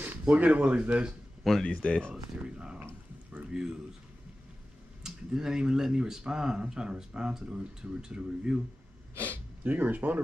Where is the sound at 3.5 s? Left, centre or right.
Centre.